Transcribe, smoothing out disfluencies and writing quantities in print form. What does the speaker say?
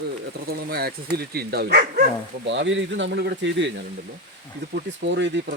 എത്രത്തോളം നമുക്ക് ആക്സസിബിലിറ്റി ഉണ്ടാവില്ല. അപ്പോൾ ഭാവിയിൽ ഇത് നമ്മളിവിടെ ചെയ്ത് കഴിഞ്ഞാലുണ്ടല്ലോ, ഇത് പൊട്ടി സ്കോർ ചെയ്ത് ഈ